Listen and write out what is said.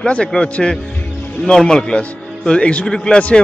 Class, একটা হচ্ছে normal class. তো এক্সিকিউটিভ ক্লাসে।